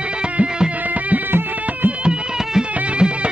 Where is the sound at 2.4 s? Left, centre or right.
Centre.